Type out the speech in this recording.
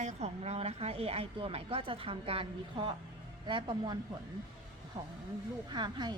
ของเรานะคะ AI ตัวใหม่ก็จะทำการวิเคราะห์และประมวลผลของรูปภาพให้